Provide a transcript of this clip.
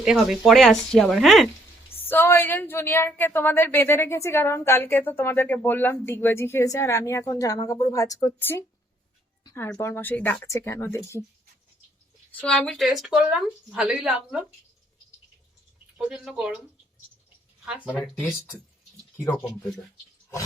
হবে, পরে আসছি আবার। হ্যাঁ, সো এই যে জুনিয়রকে তোমাদের বেঁধে রেখেছি, কারণ কালকে তো তোমাদেরকে বললাম ডিগবাজি খেয়েছে। আর আমি এখন জামা কাপড় ভাঁজ করছি, আর বরমশাই ডাকছে কেন দেখি। সো আমি টেস্ট করলাম, ভালোই লাগলো, প্রচন্ড গরম। মানে টেস্ট কিরকম পেলে?